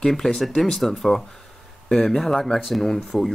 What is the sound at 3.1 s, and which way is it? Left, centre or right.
Speech, left.